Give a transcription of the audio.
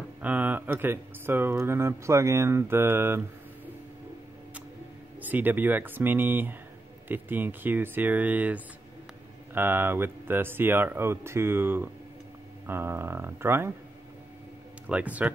Okay, so we're gonna plug in the CWX Mini 15Q series with the CR02 drawing, like